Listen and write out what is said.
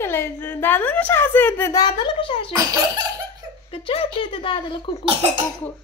करायचं? दादाला कसं हसू येते? दादाला कसं हसू येते? कसं हसू येते दादाला? कुकू कुकू कुकू.